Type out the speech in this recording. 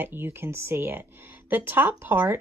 You can see it. The top part